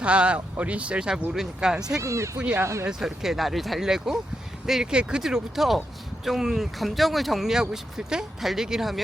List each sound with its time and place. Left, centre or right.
0.0 s speech: centre
2.0 s speech: right
3.0 s speech: centre